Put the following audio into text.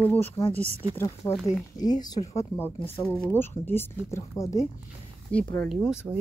Ложку на 10 литров воды и сульфат магния. Столовую ложку на 10 литров воды. И пролью свои.